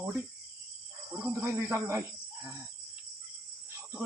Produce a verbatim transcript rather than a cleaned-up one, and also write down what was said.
ওটি ওটি কিন্তু ভাই নিয়ে যাবে ভাই। শক্ত করে।